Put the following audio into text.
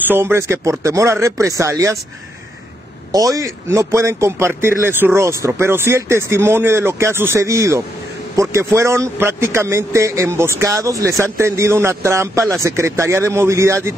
Hombres que por temor a represalias hoy no pueden compartirle su rostro, pero sí el testimonio de lo que ha sucedido, porque fueron prácticamente emboscados, les han tendido una trampa la Secretaría de Movilidad y